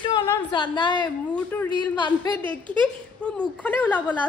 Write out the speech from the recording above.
অলপ জানাই, মোৰতো ৰিল মানুহে দেখি মোৰ মুখখনে ওলাব লাজ।